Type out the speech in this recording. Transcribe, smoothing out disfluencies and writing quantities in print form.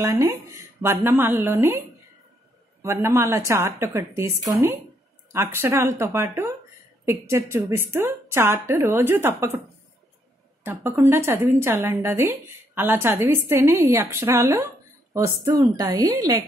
అలానే వర్ణమాలలోని వర్ణమాల చార్ట్ ఒకటి తీసుకొని అక్షరాలతో పాటు పిక్చర్ చూపిస్తూ చార్ట్ రోజు తప్పకుండా చదివించాలండి. అది అలా చదివిస్తేనే ఈ అక్షరాలు వస్తూ ఉంటాయి.